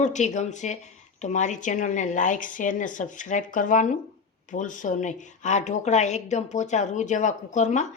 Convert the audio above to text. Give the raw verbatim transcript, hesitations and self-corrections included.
જરૂરથી ગમશે. તો મારી ચેનલને લાઇક, શેર ને સબસ્ક્રાઈબ કરવાનું ભૂલશો નહીં. આ ઢોકળા એકદમ પોચા રૂ જેવા કુકરમાં.